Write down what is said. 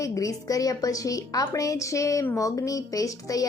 Greece કર્યા પછી આપણે જે મગની પેસ્ટ તૈયાર.